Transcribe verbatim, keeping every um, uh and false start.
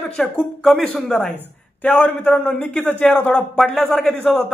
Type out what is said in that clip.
पेक्षा खूप कमी सुंदर आहेस. त्यावर मित्रांनो, निक्कीचा चेहरा थोडा पडल्यासारखा दिसत होता.